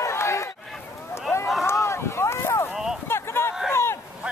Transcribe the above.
Come on, come on, come on!